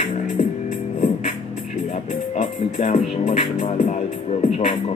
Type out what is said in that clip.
Shoot, I've been up and down so much of my life, real talk.